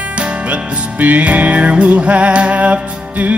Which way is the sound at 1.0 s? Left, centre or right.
Right.